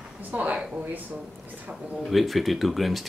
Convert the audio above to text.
It's not like always so, it's hard to hold. Weight 52 grams.